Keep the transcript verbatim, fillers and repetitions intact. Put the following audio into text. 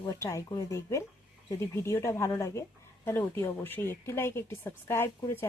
একবার ট্রাই করে দেখবেন। যদি ভিডিওটা ভালো লাগে তাহলে অতি অবশ্যই একটি লাইক, একটি সাবস্ক্রাইব করে।